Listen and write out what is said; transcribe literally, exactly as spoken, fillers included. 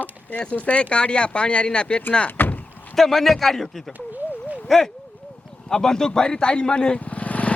એ SUSE કાળિયા પાણિયારીના પેટના. તે મને કાઢ્યો કીધો. એ આ બંદૂક ભાઈ તારી માને.